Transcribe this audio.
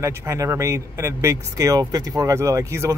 That Japan never made in a big scale 54 Godzilla. Like, he's the one.